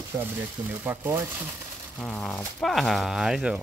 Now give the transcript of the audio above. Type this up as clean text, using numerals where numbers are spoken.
Deixa eu abrir aqui o meu pacote. Rapaz, ó.